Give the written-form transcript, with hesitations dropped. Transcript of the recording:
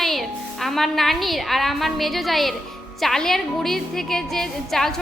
আমার নানির আর আমার মেজো জায়ের চালের গুঁড়ির থেকে যে চাল।